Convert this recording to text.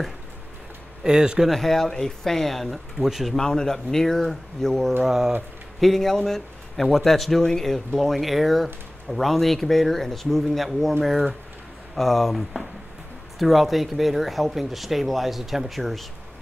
Is going to have a fan which is mounted up near your heating element, and what that's doing is blowing air around the incubator, and it's moving that warm air throughout the incubator, helping to stabilize the temperatures.